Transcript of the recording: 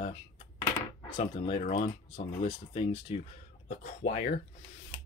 Something later on. It's on the list of things to acquire.